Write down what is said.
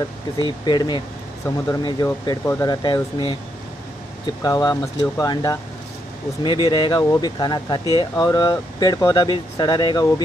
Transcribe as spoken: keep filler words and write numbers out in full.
किसी पेड़ में, समुद्र में जो पेड़ पौधा रहता है उसमें चिपका हुआ मछलियों का अंडा उसमें भी रहेगा, वो भी खाना खाती है। और पेड़ पौधा भी सड़ा रहेगा, वो भी।